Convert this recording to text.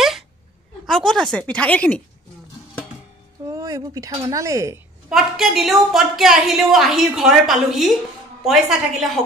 আৰু ক'ত আছে পিঠা এইখিনি? অ' এইবোৰ পিঠা বনালেই। পটকে দিলো, পটকে আহিলো, আহি ঘৰ পালোহি। পইচা থাকিলে।